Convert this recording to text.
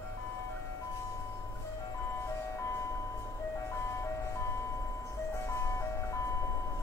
(no speech)